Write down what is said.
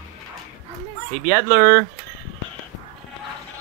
Baby Adler!